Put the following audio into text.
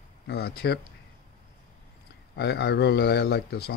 Tip. I really like this.